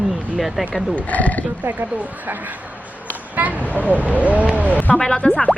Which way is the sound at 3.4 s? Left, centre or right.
Right.